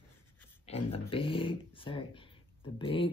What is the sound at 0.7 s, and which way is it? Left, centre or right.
Speech, centre.